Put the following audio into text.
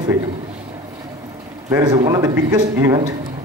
For you. There is one of the biggest event.